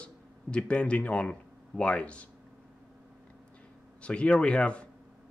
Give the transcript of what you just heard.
depending on y's. So here we have